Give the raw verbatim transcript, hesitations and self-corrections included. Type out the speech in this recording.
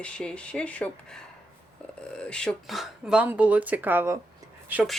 Ще і ще, щоб, щоб вам було цікаво, щоб